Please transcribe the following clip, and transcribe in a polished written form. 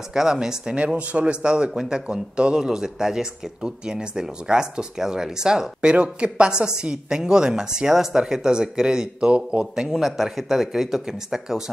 Cada mes tener un solo estado de cuenta con todos los detalles que tú tienes de los gastos que has realizado. Pero, ¿qué pasa si tengo demasiadas tarjetas de crédito o tengo una tarjeta de crédito que me está causando